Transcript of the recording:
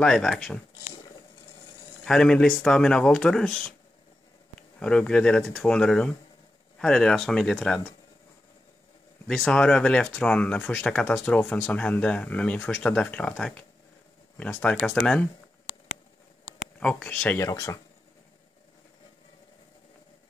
Live action. Här är min lista av mina Volturus. Har uppgraderat till 200 rum. Här är deras familjeträd. Vissa har överlevt från den första katastrofen som hände med min första Deathclaw-attack. Mina starkaste män. Och tjejer också.